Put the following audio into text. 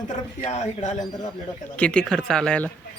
नंतर त्या इकडे आल्यानंतर आपल्या डोक्यात आलं. किती खर्च आला याला?